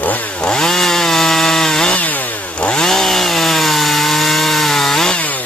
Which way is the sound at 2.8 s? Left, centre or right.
Centre.